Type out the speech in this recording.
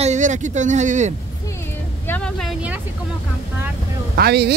A vivir aquí te venís a vivir. Sí, digamos, me viniera así como a acampar, pero... A vivir.